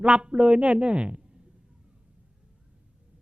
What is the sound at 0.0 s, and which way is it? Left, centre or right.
A man's voice, right.